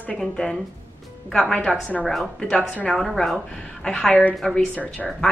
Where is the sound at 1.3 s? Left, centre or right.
Centre.